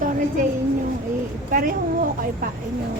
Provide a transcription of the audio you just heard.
Na sa inyong, pareho mo kay pa inyong.